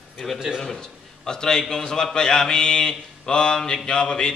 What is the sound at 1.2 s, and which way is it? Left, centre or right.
A man's voice, centre.